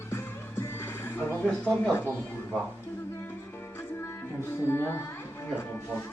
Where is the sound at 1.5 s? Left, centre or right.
Centre.